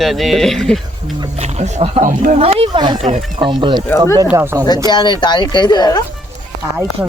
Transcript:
Complete. Complete ગાવશો. અત્યારે તારીખ કઈ દે. તારીખ.